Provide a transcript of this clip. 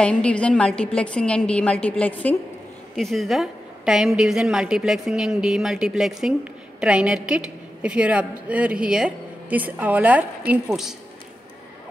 Time division multiplexing and demultiplexing. This is the time division multiplexing and demultiplexing trainer kit. If you observe here, this all are inputs.